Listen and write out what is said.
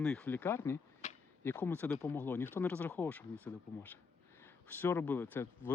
Них в лікарні, якому це допомогло. Ніхто не розраховував, що мені це допоможе. Все робили. Це.